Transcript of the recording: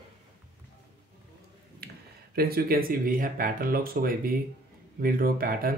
Friends, you can see we have pattern lock, so we will draw pattern.